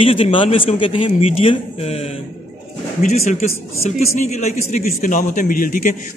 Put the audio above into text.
ये जो दरमियान में इसको हम कहते हैं medial sulcus, sulcus नहीं, लाइक इस तरीके इसका नाम होता है मीडियल, ठीक है।